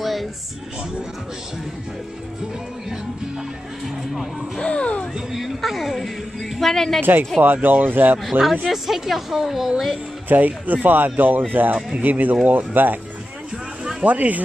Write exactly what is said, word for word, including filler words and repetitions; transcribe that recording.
Oh, why don't I just take Take five dollars out, please. I'll just take your whole wallet. Take the five dollars out and give me the wallet back. What is